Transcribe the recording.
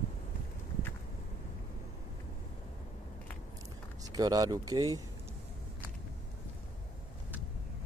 Esse aqui é horário ok.